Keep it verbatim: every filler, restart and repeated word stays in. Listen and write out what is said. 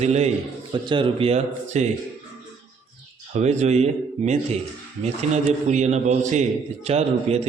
લઈ પચાસ રૂપિયા છે. હવે જોઈએ મેથી. મેથીના જે પૂરિયાના ભાવ છે તે ચાર રૂપિયાથી.